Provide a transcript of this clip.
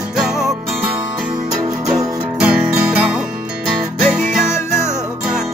Dog. Love my dog. Baby, I love my.